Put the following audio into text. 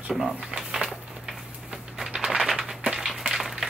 Or not.